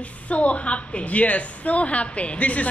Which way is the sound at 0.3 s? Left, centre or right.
Left.